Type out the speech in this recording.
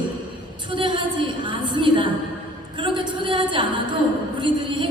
초대하지 않습니다. 그렇게 초대하지 않아도 우리들이.